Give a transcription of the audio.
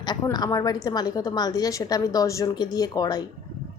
এখন আমার বাড়িতে মালিক হয়তো মাল দিয়ে যায়, সেটা আমি 10 জনকে দিয়ে করাই।